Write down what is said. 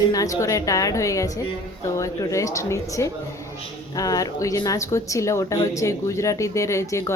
নাচ করে টায়ার্ড হয়ে গেছে, তো একটু রেস্ট নিচ্ছে। আর ওই যে নাচ করছিল ওটা হচ্ছে গুজরাটিদের যে।